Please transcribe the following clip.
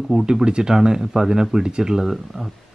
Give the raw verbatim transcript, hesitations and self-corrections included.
കൂട്ടി പിടിച്ചിട്ടാണ് ഇപ്പം അതിനെ പിടിച്ചിട്ടുള്ളത്.